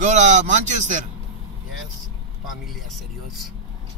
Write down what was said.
Go la Manchester? Yes, familia serios.